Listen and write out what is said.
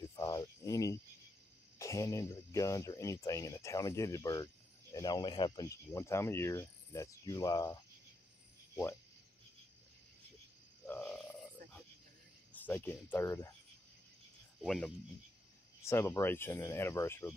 To fire any cannons or guns or anything in the town of Gettysburg. And it only happens one time a year, and that's July, what? Second and third, when the celebration and anniversary of